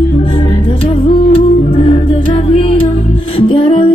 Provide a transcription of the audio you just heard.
Déjà vu, déjà vu,